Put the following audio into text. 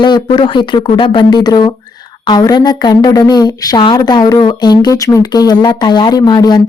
ಪುರೋಹಿತರು ಕೂಡ ಬಂದಿದ್ರು. ಅವರನ್ನ ಕಂಡೊಡನೆ ಶಾರದಾ ಅವರು ಎಂಗೇಜ್ಮೆಂಟ್ಗೆ ಎಲ್ಲ ತಯಾರಿ ಮಾಡಿ ಅಂತ.